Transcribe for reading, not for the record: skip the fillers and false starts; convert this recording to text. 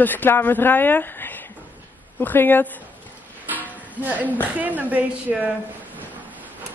Dus klaar met rijden. Hoe ging het? Ja, in het begin een beetje.